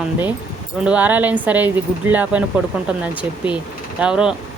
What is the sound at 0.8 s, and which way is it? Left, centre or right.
Speech, centre.